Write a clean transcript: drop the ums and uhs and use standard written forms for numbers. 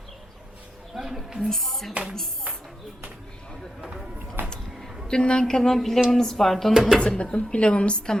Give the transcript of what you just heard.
Mis hava mis. Dünden kalan pilavımız vardı. Onu hazırladım. Pilavımız tamam.